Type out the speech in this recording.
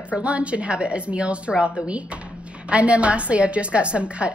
For lunch and have it as meals throughout the week. And then lastly, I've just got some cut